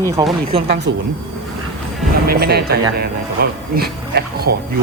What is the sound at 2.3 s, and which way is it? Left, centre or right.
Speech, right.